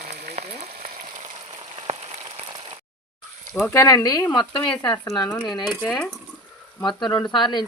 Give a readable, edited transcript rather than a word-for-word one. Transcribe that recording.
ఇదైతే ఓకేనండి, మొత్తం వేసేస్తున్నాను నేనైతే. మొత్తం 2 సార్లు.